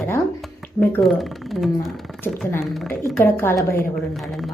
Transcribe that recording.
మీకు చెప్తున్నాను అనమాట. ఇక్కడ కాలభైరవుడు ఉన్నాడు అనమాట.